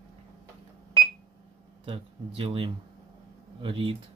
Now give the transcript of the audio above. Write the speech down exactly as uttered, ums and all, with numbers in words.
Так, делаем read.